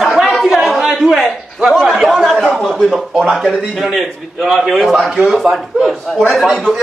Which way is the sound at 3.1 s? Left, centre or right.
Centre.